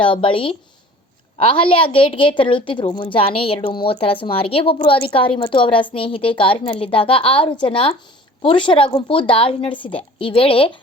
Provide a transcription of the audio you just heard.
ಬಳಿ ಅಹಲ್ಯ ಗೇಟ್ಗೆ ತೆರಳುತ್ತಿದ್ದರು. ಮುಂಜಾನೆ 2:30ರ ಸುಮಾರಿಗೆ ಒಬ್ಬರು ಅಧಿಕಾರಿ ಮತ್ತು ಅವರ ಸ್ನೇಹಿತೆ ಕಾರಿನಲ್ಲಿದ್ದಾಗ ಆರು ಜನ ಪುರುಷರ ಗುಂಪು ದಾಳಿ ನಡೆಸಿದೆ. ಈ ವೇಳೆ